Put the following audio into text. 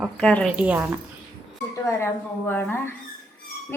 ഒക്കെ റെഡിയാണ്. ഇട്ട് വരാൻ പോവുകയാണ്.